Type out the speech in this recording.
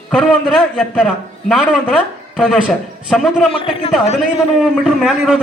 ಕರು ಅಂದ್ರೆ ಎತ್ತರ, ನಾಡು ಅಂದ್ರೆ ಪ್ರದೇಶ. ಸಮುದ್ರ ಮಟ್ಟಕ್ಕಿಂತ 1500 ಮೀಟರ್ ಮೇಲೆ.